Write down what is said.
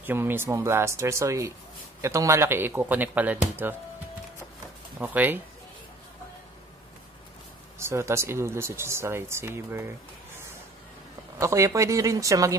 Yung mismong blaster. So, itong malaki, i-connect pala dito. Okay? So, tapos ilulusot siya sa lightsaber. Okay, pwede rin siya maging